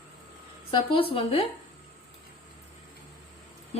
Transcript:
suppose வந்து